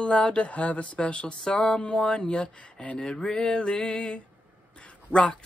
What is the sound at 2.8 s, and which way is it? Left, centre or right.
Speech, left.